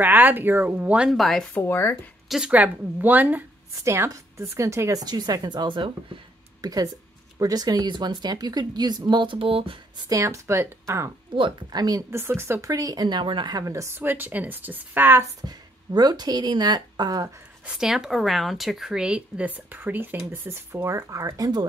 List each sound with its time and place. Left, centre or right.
0.0 s speech: right
1.1 s speech: centre
1.6 s speech: left
2.5 s speech: right
3.8 s a woman's voice: right
4.9 s a woman's voice: right
10.0 s a woman's voice: right
11.7 s speech: right
12.1 s speech: right
12.6 s speech: right
13.7 s a woman's voice: right
13.9 s speech: right
15.4 s speech: right
17.6 s speech: centre; by 21.6 s right